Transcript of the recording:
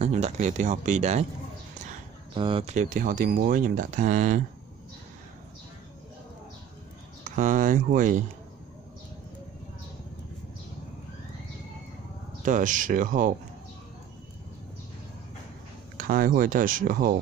ខ្ញុំដាក់ឃ្លាឧទាហរណ៍2ដែរ។ឃ្លាឧទាហរណ៍ទី1ខ្ញុំដាក់ថា开会的时候，开会的时候。